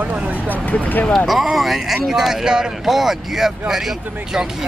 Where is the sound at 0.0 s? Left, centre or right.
Right.